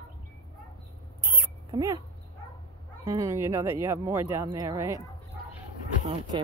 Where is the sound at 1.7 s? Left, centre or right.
Centre.